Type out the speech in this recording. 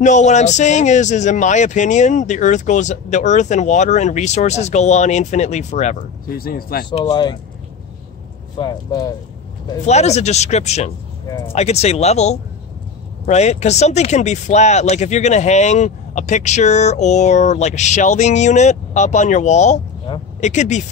No, what I'm saying is in my opinion, the earth and water and resources go on infinitely forever. So you're saying it's flat. So like, flat, but flat is a description. Yeah. I could say level, right? Because something can be flat. Like if you're going to hang a picture or like a shelving unit up on your wall, it could be.